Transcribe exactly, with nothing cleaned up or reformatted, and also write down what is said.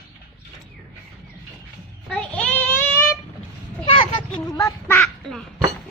เอ้ยเอ๊ะ ถ้าจะกินบะปะนะ